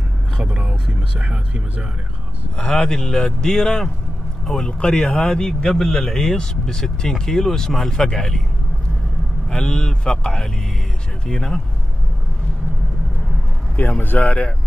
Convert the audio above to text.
خضراء وفي مساحات، في مزارع خاصة. هذه الديرة أو القرية هذه قبل العيص ب60 كيلو اسمها الفقعلي. الفقعلي شايفينها؟ فيها مزارع.